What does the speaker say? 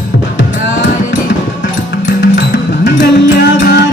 മംഗല്യാകാര.